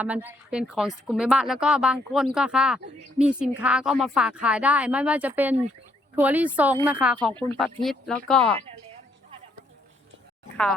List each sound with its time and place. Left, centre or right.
0.0 s speech: centre